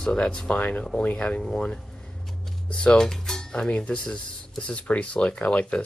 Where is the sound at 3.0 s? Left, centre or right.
Centre.